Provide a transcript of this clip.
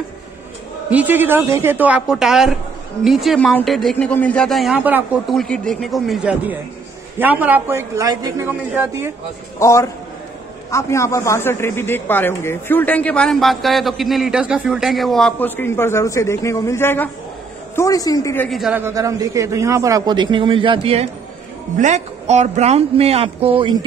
नीचे की तरफ देखें तो आपको टायर नीचे माउंटेड देखने को मिल जाता है। यहाँ पर आपको टूल किट देखने को मिल जाती है। यहाँ पर आपको एक लाइट देखने को मिल जाती है और आप यहाँ पर पार्सल ट्रे भी देख पा रहे होंगे। फ्यूल टैंक के बारे में बात करें तो कितने लीटर्स का फ्यूल टैंक है वो आपको स्क्रीन पर जरूर से देखने को मिल जाएगा। थोड़ी सी इंटीरियर की झलक अगर हम देखें तो यहाँ पर आपको देखने को मिल जाती है। ब्लैक और ब्राउन में आपको।